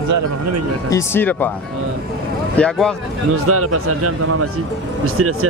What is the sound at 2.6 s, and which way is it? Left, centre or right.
Speech, centre.